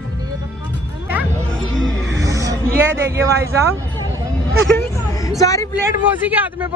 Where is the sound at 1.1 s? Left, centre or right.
Centre.